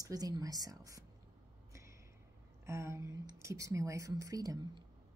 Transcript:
Within myself. Keeps me away from freedom.